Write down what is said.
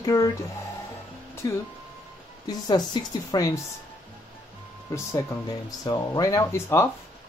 Gerd 2. This is a 60 frames per second game. So right now it's off.